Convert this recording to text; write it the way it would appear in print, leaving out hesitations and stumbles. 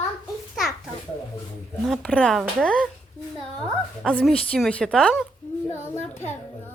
I z tatą. Naprawdę? No, A zmieścimy się tam? No na pewno.